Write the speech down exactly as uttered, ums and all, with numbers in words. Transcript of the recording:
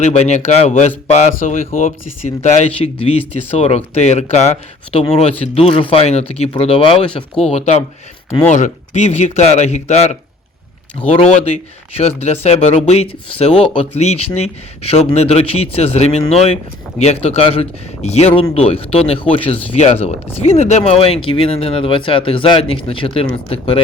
Баняка, безпасовий, хлопці, Сінтайчик двісті сорок Т Р К. В тому році дуже файно такі продавалися, в кого там може пів гектара, гектар, городи, щось для себе робить, в село отличный, щоб не дрочитися з ремінною, як то кажуть, ерундой, хто не хоче зв'язуватись. Він іде маленький, він іде на двадцятих задніх, на чотирнадцятих передніх.